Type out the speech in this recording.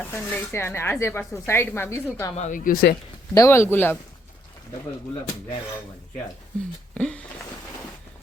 વાસણ લે છે અને આજે પાછું સાઈડમાં બીજું કામ આવી ગયું છે, ડબલ ગુલાબ. ડબલ ગુલાબની ઝાડ વાવવાની છે આજ.